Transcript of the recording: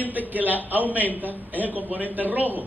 Que la aumenta es el componente rojo.